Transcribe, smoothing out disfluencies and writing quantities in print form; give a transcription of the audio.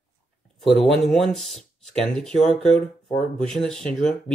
For the one who wants, scan the QR code for Bujin Syndra.